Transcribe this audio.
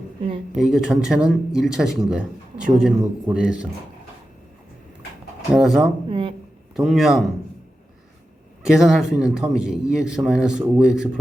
네. 그러니까 이거 전체는 1차식인 거야. 지워지는 거 고려해서. 따라서 네. 동류항 계산할 수 있는 term이지. 2x-5x.